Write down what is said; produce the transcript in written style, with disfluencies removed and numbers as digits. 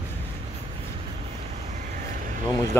Vamos dar